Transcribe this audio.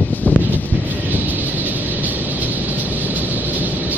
(no speech)